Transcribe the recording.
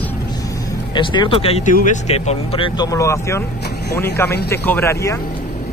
Es cierto que hay ITVs que por un proyecto de homologación únicamente cobrarían.